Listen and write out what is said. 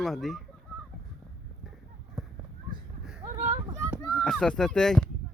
Mahdi. আস্তে আস্তে আস্তে।